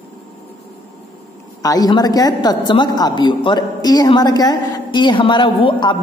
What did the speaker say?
आई हमारा क्या है? तत्समक आव्यूह। और ए हमारा क्या है? ए हमारा वो।